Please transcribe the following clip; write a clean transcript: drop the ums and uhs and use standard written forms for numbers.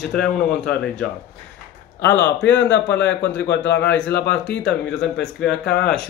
3-1 contro la Reggiana. Allora, prima di andare a parlare per quanto riguarda l'analisi della partita, vi invito sempre a iscrivervi al canale, lasciare